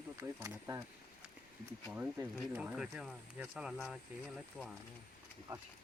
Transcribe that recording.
Tuaj tau ib phom no tag, tsis pom tej li los. Yog txhob los no ces yeej lawv tua.